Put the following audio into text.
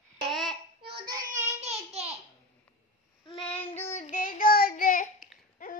दूध नहीं देते। मैं दूध दे दो।